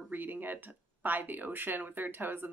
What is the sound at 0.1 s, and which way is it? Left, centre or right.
Speech, right.